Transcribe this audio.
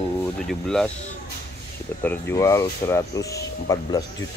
2017 sudah terjual 114 juta.